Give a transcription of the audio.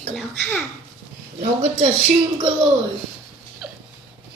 แล้วค่ะ เราก็จะชิมกันเลย